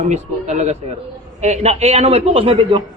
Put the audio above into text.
Miss po talaga, sir. Ano, may focus, may video.